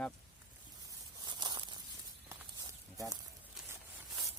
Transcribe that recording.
ครับ นี่ครับ